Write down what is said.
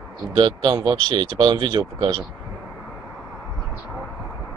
Да там вообще, я тебе потом видео покажу.